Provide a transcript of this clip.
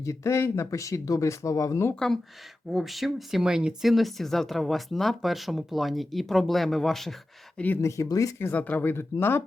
Дітей, напишіть добрі слова внукам. В общем, сімейні цінності завтра у вас на першому плані. І проблеми ваших рідних і близьких завтра вийдуть на